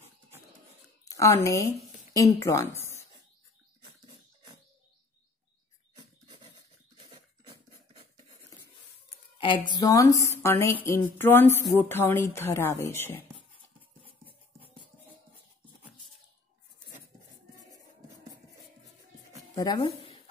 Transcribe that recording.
અને introns. Exons અને introns ગોઠવણી ધરાવે છે. બરાબર.